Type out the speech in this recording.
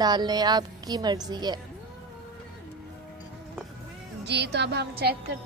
डाल लें, आपकी मर्ज़ी है जी। तो अब हम चेक करते।